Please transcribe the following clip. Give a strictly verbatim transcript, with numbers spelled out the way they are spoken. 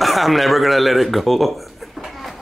I'm never gonna let it go.